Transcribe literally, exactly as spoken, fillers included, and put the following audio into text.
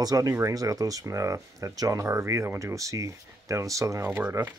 Also got new rings. I got those from uh, that John Harvey I went to go see down in southern Alberta.